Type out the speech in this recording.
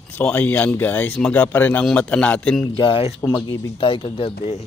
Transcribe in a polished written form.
So ayan guys, maga pa rin ang mata natin guys. Pumag-ibig tayo kagabi.